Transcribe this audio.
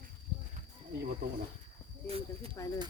อีบ่โตนะ เตรียมกันขึ้นไปเลย